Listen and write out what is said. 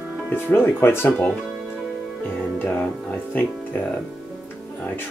It's really quite simple, and I think I